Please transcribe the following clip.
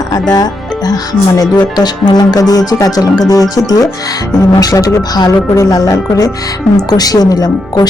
আদা, মানে দু একটা শুকনো লঙ্কা দিয়েছি, কাঁচা লঙ্কা দিয়েছি, দিয়ে মশলাটাকে ভালো করে লাল লাল করে কষিয়ে নিলাম।